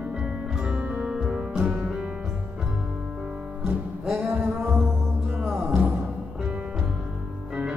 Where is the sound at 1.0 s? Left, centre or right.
Centre.